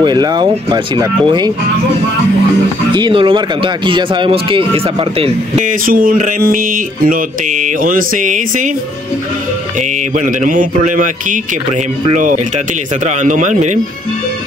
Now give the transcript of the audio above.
De lado, para ver si la coge. Y no lo marca. Entonces aquí ya sabemos que esta parte es un Redmi Note 11S. Bueno, tenemos un problema aquí que, por ejemplo, el táctil está trabajando mal, miren.